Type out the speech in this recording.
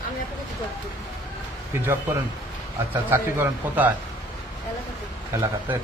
আমি আপাতত জব করি। কি জব করেন? আচ্ছা, চাকরি করেন কোথায়? এলাকাতে। এলাকাতে।